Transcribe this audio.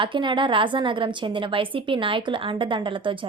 కాకినాడ రాజానగరం చెందిన వైసీపీ నాయకుల అండదండలతో.